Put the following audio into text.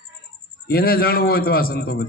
એને જાણવું હોય તો આ સંતો.